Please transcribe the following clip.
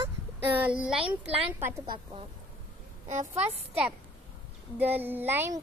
Lime plant பார்த்து பார்ப்போம். First step, the lime.